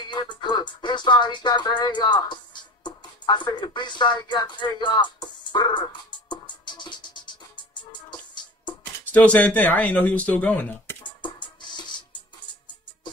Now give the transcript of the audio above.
In the clip. It's all he got the AR. I said, bitch, I got the AR. Brr. Still same thing. I ain't know he was still going though.